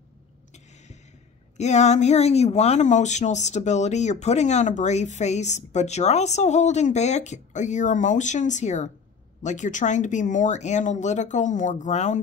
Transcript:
Yeah, I'm hearing you want emotional stability. You're putting on a brave face, but you're also holding back your emotions here. Like you're trying to be more analytical, more grounded.